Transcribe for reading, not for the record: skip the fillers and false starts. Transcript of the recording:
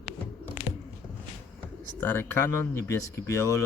Stary kanon, niebieski biało.